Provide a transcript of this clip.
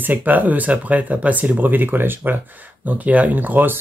SEGPA, eux, s'apprêtent à passer le brevet des collèges. Voilà. Donc il y a une grosse